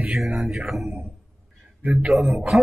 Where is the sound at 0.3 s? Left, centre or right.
Centre.